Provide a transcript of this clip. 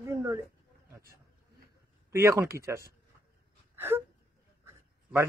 দিন ধরে। আচ্ছা, তুই এখন কি চাস? বাড়িতে?